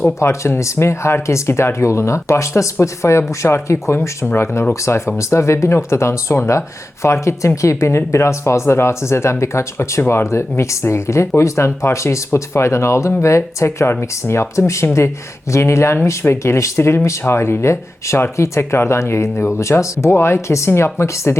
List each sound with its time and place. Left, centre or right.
0.2 s speech: left